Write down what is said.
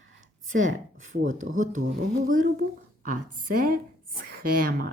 Це фото готового виробу, а це схема.